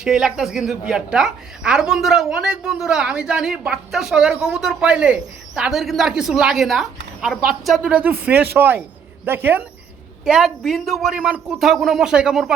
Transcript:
সেই লাগতেছে কিন্তু বিয়ারটা। আর বন্ধুরা, অনেক বন্ধুরা আমি জানি বাচ্চা সহকারে কবুতর পাইলে তাদের কিন্তু আর কিছু লাগে না। আর বাচ্চা দুটো যদি ফ্রেশ হয়, দেখেন এক বিন্দু পরিমাণ কোথাও কোনো মশাই কামড়।